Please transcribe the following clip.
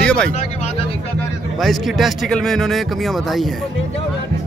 ये भाई इसकी टेस्टिकल में इन्होंने कमियां बताई हैं।